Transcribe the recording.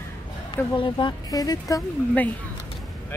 Eu vou levar ele também.